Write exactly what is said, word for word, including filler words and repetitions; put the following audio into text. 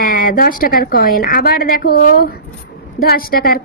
দশ টাকার কয়েন। আবার দেখো দশ টাকার।